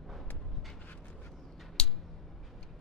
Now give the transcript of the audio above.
(no speech)